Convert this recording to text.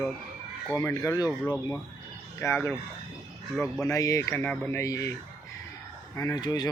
Comment કરજો બ્લોગમાં કે આગળ બ્લોગ બનાવીએ કે ના બનાવીએ. અને જોઈ.